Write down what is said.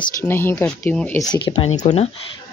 नहीं करती हूँ एसी के पानी को ना।